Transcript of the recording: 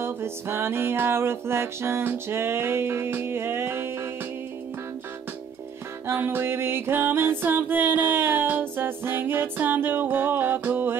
It's funny how reflection change, and we becoming something else. I think it's time to walk away.